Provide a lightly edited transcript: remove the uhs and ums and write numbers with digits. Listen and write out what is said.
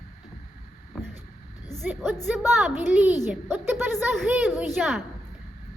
От зима біліє, от тепер загину я.